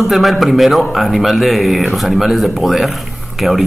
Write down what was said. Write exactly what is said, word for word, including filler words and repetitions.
Un tema, el primero, animal de los animales de poder, que ahorita